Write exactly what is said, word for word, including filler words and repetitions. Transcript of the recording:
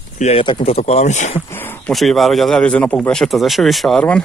Figyeljetek, mutatok valamit. Most ugyebár, hogy az előző napokban esett az eső, és sár van.